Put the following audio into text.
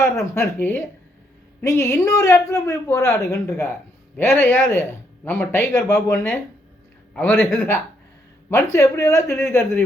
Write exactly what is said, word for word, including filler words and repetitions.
மாதிரி நீங்கள் இன்னொரு இடத்துல போய் போராடுங்கன்றிருக்கா. வேற யார்? நம்ம டைகர் பாபு அண்ணே, அவரே தான். மனுஷன் எப்படியெல்லாம் சொல்லியிருக்காரு தெரியுமா?